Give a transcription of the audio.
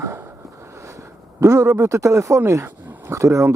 Dużo robią te telefony, które on